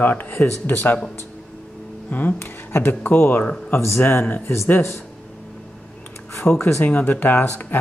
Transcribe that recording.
Taught his disciples. At the core of Zen is this: focusing on the task.